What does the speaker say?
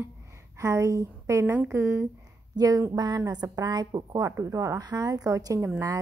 ហើយពេលហ្នឹងគឺយើងបាន surprise ពួកគាត់រួចរាល់អស់ហើយក៏ចេញដំណើរ។